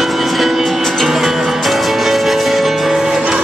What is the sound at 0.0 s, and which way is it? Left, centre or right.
Music, centre.